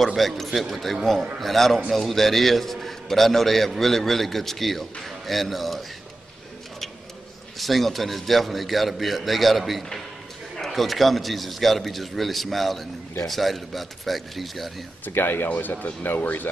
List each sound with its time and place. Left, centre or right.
0.0 s a man's voice: centre
7.5 s a man's voice: centre
15.0 s speech: left
16.2 s speech: left